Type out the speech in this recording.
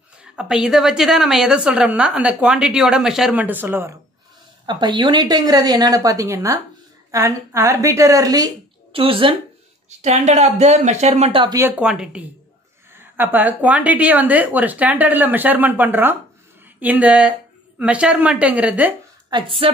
அப்போ இதை வச்சு தான் நம்ம எதை சொல்கிறோம்னா அந்த குவான்டிட்டியோட மெஷர்மெண்ட் சொல்ல வரோம். அப்போ யூனிட்டுங்கிறது என்னென்னு பார்த்தீங்கன்னா, an arbitrarily chosen standard of the measurement of a quantity. அப்போ குவான்டிட்டியை வந்து ஒரு ஸ்டாண்டர்டில் மெஷர்மெண்ட் பண்ணுறோம். இந்த மெஷர்மெண்ட்டுங்கிறது அக்செப்ட்.